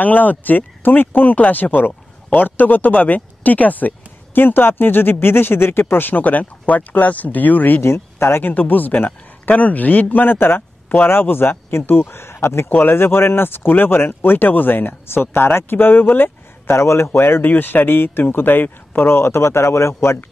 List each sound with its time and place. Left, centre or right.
0.0 s speech: left
7.8 s speech: left
8.5 s speech: left
12.6 s speech: left
12.9 s speech: left
16.7 s speech: left
17.5 s speech: left